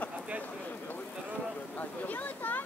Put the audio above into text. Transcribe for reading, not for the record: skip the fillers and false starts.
Белый.